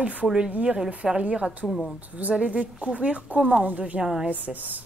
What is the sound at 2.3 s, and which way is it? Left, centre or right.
Speech, right.